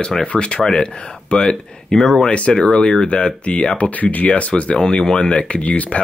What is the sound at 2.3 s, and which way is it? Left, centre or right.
Speech, left.